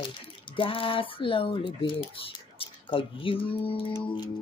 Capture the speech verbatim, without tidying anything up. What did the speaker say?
Die slowly, bitch. 'Cause you.